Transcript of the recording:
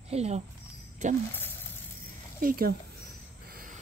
Hello. Come on. Here you go.